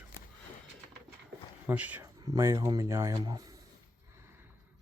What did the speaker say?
Значить, ми його міняємо.